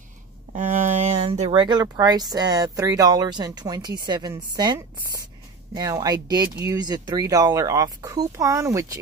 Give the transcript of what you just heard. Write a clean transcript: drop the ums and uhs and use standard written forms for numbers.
And the regular price at $3.27. Now, I did use a $3 off coupon, which